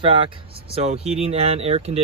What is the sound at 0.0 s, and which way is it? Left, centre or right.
Speech, centre.